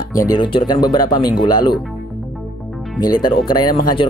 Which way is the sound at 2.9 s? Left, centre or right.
Centre.